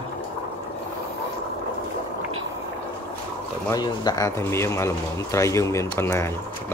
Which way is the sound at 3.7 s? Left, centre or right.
Centre.